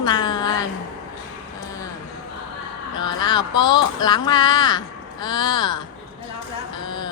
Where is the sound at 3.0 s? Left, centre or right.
Centre.